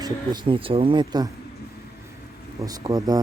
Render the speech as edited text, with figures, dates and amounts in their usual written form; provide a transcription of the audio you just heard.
Przepustnica umyta. Poskładana.